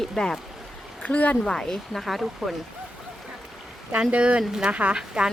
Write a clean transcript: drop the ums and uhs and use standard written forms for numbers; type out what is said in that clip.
แบบ เคลื่อนไหวนะคะทุกคน การเดินนะคะการ